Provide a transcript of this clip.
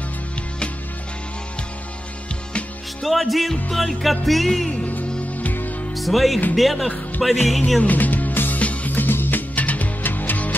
Что один только ты в своих бедах повинен.